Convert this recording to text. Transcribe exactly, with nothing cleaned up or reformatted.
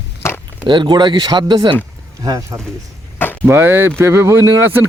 এর গোড়ায় কি সার দিয়েছেন? হ্যাঁ, সার দিয়েছি। ভাই, পেঁপে বই নিংড়াচ্ছেন।